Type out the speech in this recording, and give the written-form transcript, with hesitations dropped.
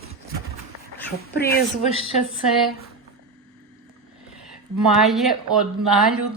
Що прізвище це має одна людина.